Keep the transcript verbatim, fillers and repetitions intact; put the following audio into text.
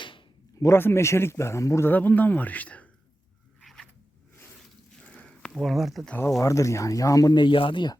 Burası meşelik bir alan. Burada da bundan var işte. Bu aralarda daha vardır yani. Yağmur ne yağdı ya.